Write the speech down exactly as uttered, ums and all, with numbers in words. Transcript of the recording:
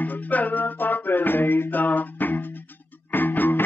Pöllön papereita.